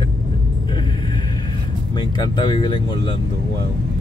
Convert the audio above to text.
Me encanta vivir en Orlando, wow.